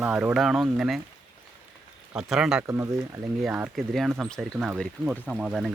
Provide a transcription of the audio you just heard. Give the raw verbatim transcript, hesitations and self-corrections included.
ആരോടാണോ ഇങ്ങനെ കച്ചറ ഉണ്ടാക്കുന്നത്, അല്ലെങ്കിൽ ആർക്കെതിരെയാണ് സംസാരിക്കുന്നത്, അവർക്കും കുറച്ച് സമാധാനം.